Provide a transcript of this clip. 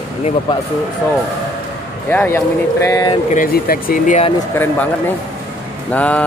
Ini Bapak Suso. Ya, yang mini trend Crazy Taxi India ini keren banget nih. Nah,